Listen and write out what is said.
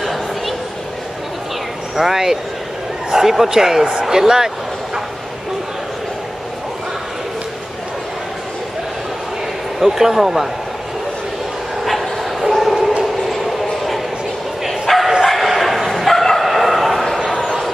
All right, steeplechase. Good luck. Oklahoma.